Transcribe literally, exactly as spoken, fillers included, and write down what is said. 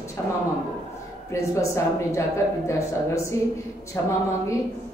क्षमा मांगो। प्रिंसिपल साहब ने जाकर विद्यासागर से क्षमा मांगी।